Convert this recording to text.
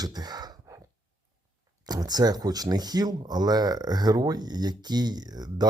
Це хоч не хіл, але герой, який